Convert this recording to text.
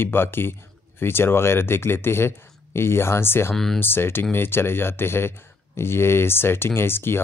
बाकी फीचर वगैरह देख लेते हैं। यहाँ से हम सेटिंग में चले जाते हैं। ये सेटिंग है इसकी।